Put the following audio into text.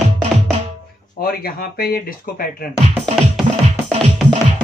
और यहाँ पे ये डिस्को पैटर्न।